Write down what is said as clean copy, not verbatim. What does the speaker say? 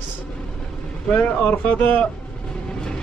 Ve arkada.